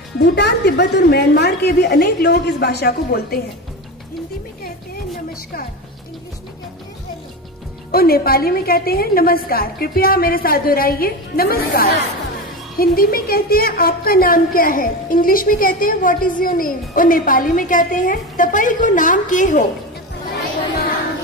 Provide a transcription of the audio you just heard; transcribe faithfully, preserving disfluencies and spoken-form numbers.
भूटान, तिब्बत और म्यांमार के भी अनेक लोग इस भाषा को बोलते हैं। हिंदी में कहते हैं नमस्कार, इंग्लिश में कहते हैं हेलो और नेपाली में कहते हैं नमस्कार। कृपया मेरे साथ दोहराइए, नमस्कार। हिंदी में कहते हैं आपका नाम क्या है, इंग्लिश में कहते हैं what is your name और नेपाली में कहते हैं तपाई को नाम के हो।